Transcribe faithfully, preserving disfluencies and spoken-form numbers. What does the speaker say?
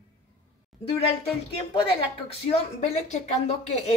Durante el tiempo de la cocción, vele checando que